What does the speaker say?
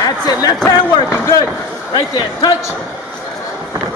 That's it. Left hand working. Good. Right there. Touch.